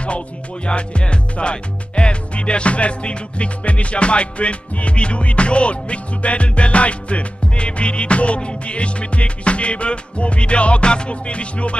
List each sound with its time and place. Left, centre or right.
0.7 s music: left